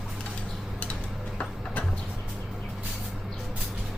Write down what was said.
(no speech)